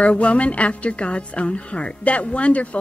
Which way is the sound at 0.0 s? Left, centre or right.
Left.